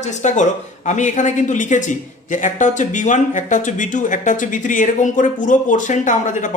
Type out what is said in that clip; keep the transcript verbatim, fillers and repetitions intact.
চেষ্টা করো। আমি এখানে কিন্তু লিখেছি যে একটা হচ্ছে বি ওয়ান, একটা হচ্ছে বি টু, একটা হচ্ছে বি থ্রি, এরকম করে পুরো পোর্শনটা আমরা যেটা।